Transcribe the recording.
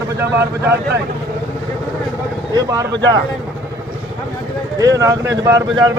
50, 12 50 થાય. એ 12 50, એ નાગનેશ 12 50.